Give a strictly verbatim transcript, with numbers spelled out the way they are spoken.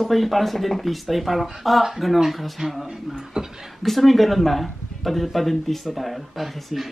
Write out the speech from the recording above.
Okay, para sa dentista, yung parang, ah, ganon. Kasi, uh, gusto mo yung ganon, ma? Pa-dentista tayo, para sa sili.